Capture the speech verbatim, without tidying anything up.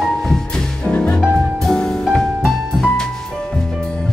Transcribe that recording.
(no speech)